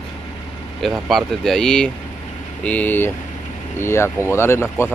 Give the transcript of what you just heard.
Esas partes de ahí y acomodarle unas cosas.